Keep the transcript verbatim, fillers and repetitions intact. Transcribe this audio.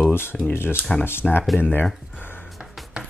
And you just kind of snap it in there.